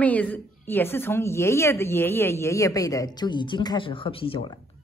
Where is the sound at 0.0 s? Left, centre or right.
Centre.